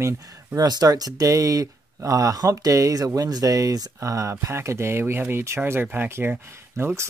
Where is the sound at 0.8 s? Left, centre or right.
Right.